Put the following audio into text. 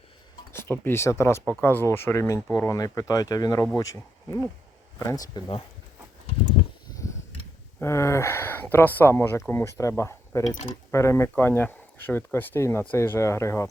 150 раз показував, що ремінь порваний, питають, а він робочий? Ну, в принципі, да. Траса, може, комусь треба перемикання швидкостей на цей же агрегат.